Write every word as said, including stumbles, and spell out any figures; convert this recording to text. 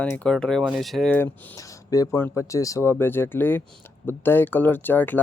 આની કટ રહેવાની છે બે પોઈન્ટ પચીસ, સવા બે જેટલી. બધાય કલર ચાર્ટ.